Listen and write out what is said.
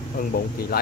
Ưng bụng thì lấy.